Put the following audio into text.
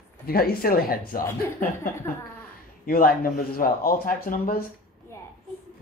Have you got your silly heads on? You like numbers as well. All types of numbers? Yes.